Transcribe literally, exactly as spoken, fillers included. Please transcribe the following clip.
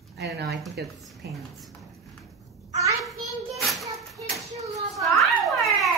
I don't know. I think it's pants. I think it's a picture of Star Wars.